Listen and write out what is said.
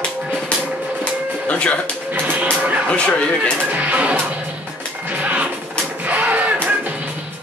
No sure. No sure you can.